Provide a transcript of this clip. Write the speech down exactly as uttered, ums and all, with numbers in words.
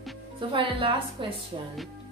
So for the last question,